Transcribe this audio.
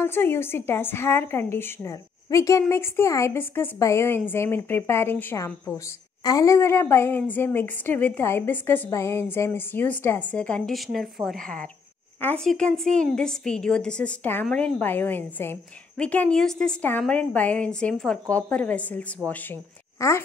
Also use it as hair conditioner. We can mix the hibiscus bioenzyme in preparing shampoos. Aloe vera bioenzyme mixed with hibiscus bioenzyme is used as a conditioner for hair. As you can see in this video, this is tamarind bioenzyme. We can use this tamarind bioenzyme for copper vessels washing.